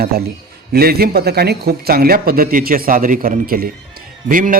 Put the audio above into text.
आली. लेझिम पथकाने खूप चांगल्या पद्धतीचे सादरीकरण केले. भीमनगर.